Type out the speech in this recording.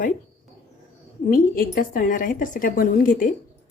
मी एकदाच तळणार आहे, तर सगळ्या बनवून घेते.